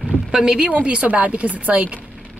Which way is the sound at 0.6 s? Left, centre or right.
Right.